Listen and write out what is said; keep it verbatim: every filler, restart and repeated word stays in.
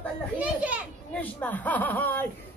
نجم. نجمة. هاي.